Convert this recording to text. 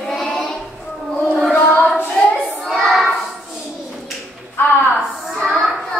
Uroczystości. A.